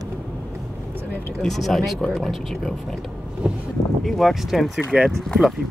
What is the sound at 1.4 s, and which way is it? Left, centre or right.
Speech, centre.